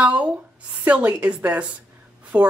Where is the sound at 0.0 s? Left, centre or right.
Centre.